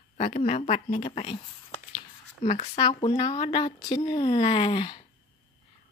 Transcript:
Và cái mã vạch này các bạn. Mặt sau của nó đó chính là.